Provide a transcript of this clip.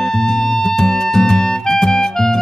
(no speech)